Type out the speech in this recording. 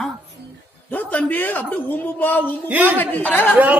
தம்பி, அப்படி ஊம்புப்பா ஊம்புப்பா கட்டிங்கிற.